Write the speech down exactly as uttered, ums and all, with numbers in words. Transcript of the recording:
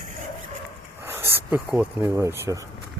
Спекотний вечір.